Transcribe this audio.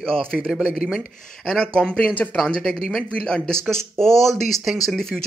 Favorable Agreement and our Comprehensive Transit Agreement. We'll discuss all these things in the future.